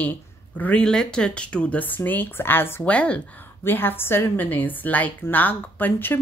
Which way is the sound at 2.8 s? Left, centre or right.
Centre.